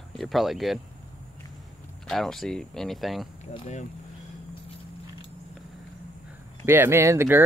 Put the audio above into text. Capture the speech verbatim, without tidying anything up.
You're probably good. I don't see anything. Goddamn. But yeah, me and the girl.